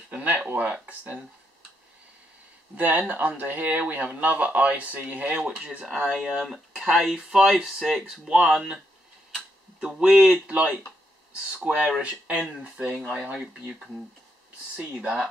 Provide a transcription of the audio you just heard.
The networks. Then under here we have another IC here, which is a K561, the weird like squarish end thing. I hope you can see that.